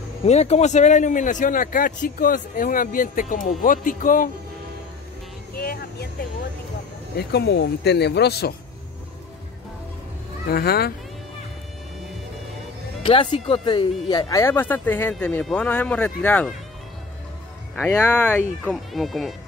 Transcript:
Miren cómo se ve la iluminación acá, chicos. Es un ambiente como gótico. ¿Qué es ambiente gótico, amor? Es como tenebroso. Ajá. Clásico, y allá hay bastante gente, miren, por eso nos hemos retirado. Allá hay como.